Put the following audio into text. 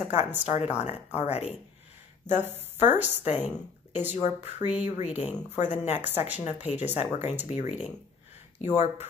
Have gotten started on it already. The first thing is your pre-reading for the next section of pages that we're going to be reading. Your